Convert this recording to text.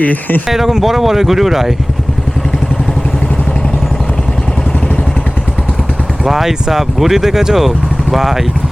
এরকম বড় বড় ঘুড়ি উড়ায়। ভাই সাব ঘুড়ি দেখেছো ভাই?